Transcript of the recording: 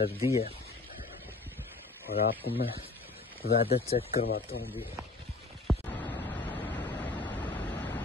सर्दी है और आपको मैं वेदर चेक करवाता हूँ जी।